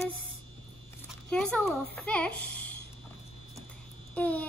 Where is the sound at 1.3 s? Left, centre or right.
Centre.